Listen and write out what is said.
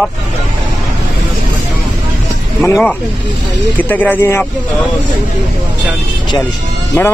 आप मनगवा कितना किराया दिए हैं आप? 40। मैडम।